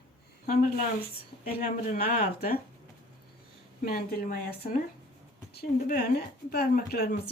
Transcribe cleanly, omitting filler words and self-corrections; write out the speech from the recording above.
Hamurlarımız el hamurunu aldı. Mendil mayasını. Şimdi böyle parmaklarımızı.